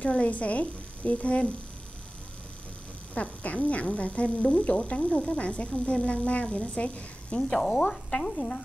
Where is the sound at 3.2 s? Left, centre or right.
Left.